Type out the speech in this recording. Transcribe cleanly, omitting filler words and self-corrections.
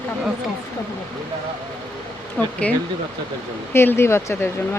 ওকে। Healthy বাচ্চাদের জন্য। Healthy বাচ্চাদের জন্য।